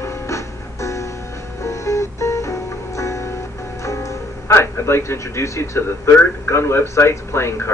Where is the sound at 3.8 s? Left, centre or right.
Left.